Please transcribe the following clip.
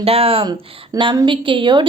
வேண்டாம். நம்பிக்கையோடு.